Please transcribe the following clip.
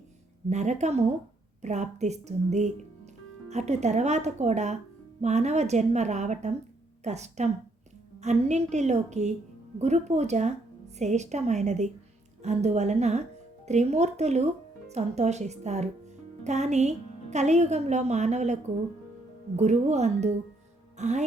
నరకము ప్రాప్తిస్తుంది. అటు తర్వాత కూడా మానవ జన్మ రావటం కష్టం. అన్నింటిలోకి గురు పూజ శ్రేష్టమైనది. అందువలన త్రిమూర్తులు సంతోషిస్తారు. కానీ కలియుగంలో మానవులకు గురువు అందు.